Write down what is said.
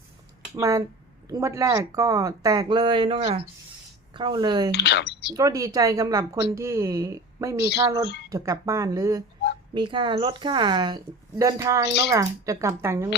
มางวดแรกก็แตกเลยเนาะค่ะ เข้าเลย ครับ ก็ดีใจสำหรับคนที่ไม่มีค่ารถจะกลับบ้านหรือ มีค่ารถค่าเดินทางเนาะค่ะ จะกลับต่างจังหวัด